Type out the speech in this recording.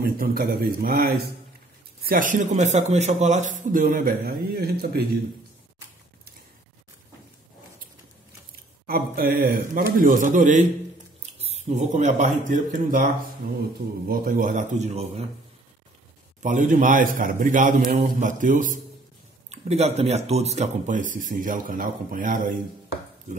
Aumentando cada vez mais. Se a China começar a comer chocolate, fudeu, né, velho? Aí a gente tá perdido. Maravilhoso, adorei. Não vou comer a barra inteira porque não dá. Senão eu volto a engordar tudo de novo, né? Valeu demais, cara. Obrigado mesmo, Matheus. Obrigado também a todos que acompanham esse singelo canal, acompanharam aí.